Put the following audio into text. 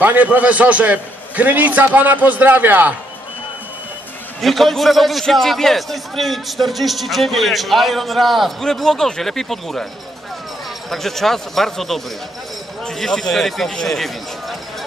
Panie profesorze, Krynica pana pozdrawia. I pod górę mogłem szybciej biec. Mocny sprint, 49, Iron Run. Z góry było gorzej, lepiej pod górę. Także czas bardzo dobry. 34,59.